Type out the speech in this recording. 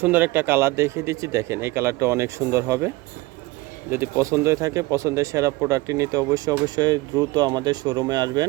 সুন্দর একটা কালার দেখিয়ে দিচ্ছি, দেখেন এই কালারটা অনেক সুন্দর হবে। যদি পছন্দ হয়ে থাকে, পছন্দের সেরা প্রোডাক্টটি নিতে অবশ্যই অবশ্যই দ্রুত আমাদের শোরুমে আসবেন।